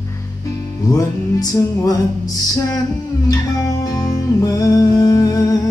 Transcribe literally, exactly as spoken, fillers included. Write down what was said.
วันทั้งวันฉันมองเมื่อ